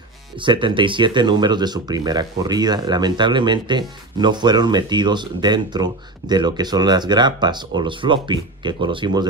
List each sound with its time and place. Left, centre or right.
0.4 s speech: centre